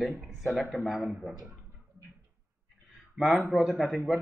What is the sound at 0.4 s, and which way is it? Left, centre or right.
Speech, centre.